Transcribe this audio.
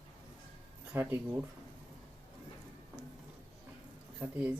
খাঁটি গুড়, খাঁটি।